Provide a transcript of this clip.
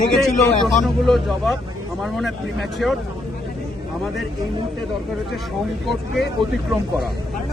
গেছিল এখন প্রশ্নগুলো জবাব আমার মনে হয় প্রিম্যাচিওর। আমাদের এই মুহূর্তে দরকার হচ্ছে সংকটকে অতিক্রম করা।